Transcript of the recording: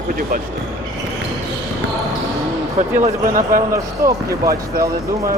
Хотів бачити? Хотілося б, напевно, штопки бачити, але думаю,